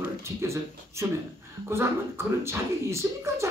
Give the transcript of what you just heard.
티켓을 주면 그 사람은 그런 자격이 있으니까.